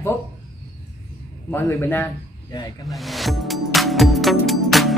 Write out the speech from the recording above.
Phúc. Mọi người bình an. Rồi, cảm ơn.